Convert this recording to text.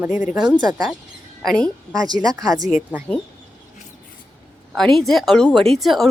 विरघळून जातात आणि भाजीला खाज येत नाही. आणि जे अळू वडीचं अळू.